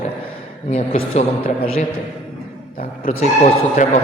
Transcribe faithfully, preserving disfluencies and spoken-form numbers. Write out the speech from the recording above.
Ні, костьолом треба жити. Так? Про цей костьол треба.